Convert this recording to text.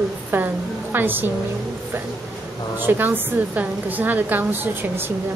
5分，换新米5分，水缸4分，可是它的缸是全新的。